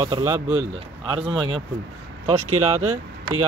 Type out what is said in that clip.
Xotirlab bo'ldi. Arzimagan pul. Tosh keladi.